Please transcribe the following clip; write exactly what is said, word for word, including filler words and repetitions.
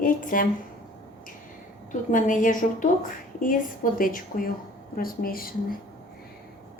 Яйце. Тут в мене є жовток із водичкою розмішаний.